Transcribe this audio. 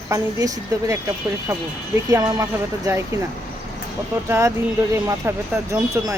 পানি দিয়ে সিদ্ধ করে এক কাপ করে খাবো, দেখি আমার মাথা ব্যথা যায় কি না। কতটা দিন ধরে মাথা ব্যথা যন্ত্রণায়।